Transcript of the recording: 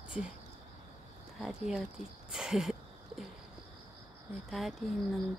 다리 어디 있지? 네, 다리 있는데.